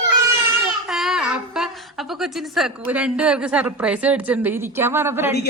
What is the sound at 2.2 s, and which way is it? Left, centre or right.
A woman's voice, centre.